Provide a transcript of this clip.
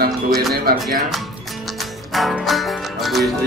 Duwene margiang. Aku istri.